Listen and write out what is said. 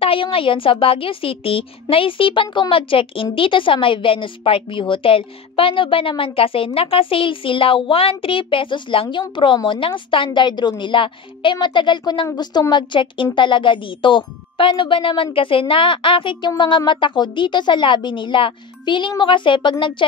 Tayo ngayon sa Baguio City, naisipan kong mag-check-in dito sa may Venus Parkview Hotel. Paano ba naman kasi naka-sale sila, 1-3 pesos lang yung promo ng standard room nila. Eh matagal ko nang gustong mag-check-in talaga dito. Paano ba naman kasi naaakit yung mga mata ko dito sa lobby nila. Feeling mo kasi pag nag-check